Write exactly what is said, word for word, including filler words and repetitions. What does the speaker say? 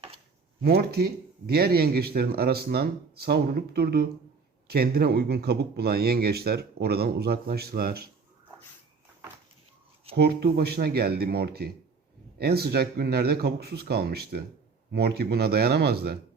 Morty diğer yengeçlerin arasından savrulup durdu. Kendine uygun kabuk bulan yengeçler oradan uzaklaştılar. Korktuğu başına geldi Morty. En sıcak günlerde kabuksuz kalmıştı. Morty buna dayanamazdı.